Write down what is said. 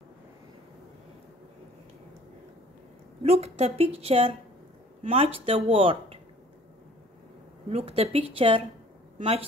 Look the picture, match the word. Look the picture, match.